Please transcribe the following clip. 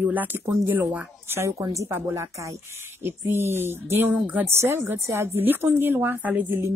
Yo la ki konn gen lwa, jan yo konn di pa bò lakay. Epi gen yon grand sè, grand sè a di li konn gen lwa, sa vle di li.